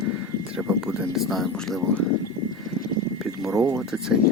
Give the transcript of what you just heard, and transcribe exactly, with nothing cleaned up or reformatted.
Треба буде, не знаю, можливо, підмуровувати цей.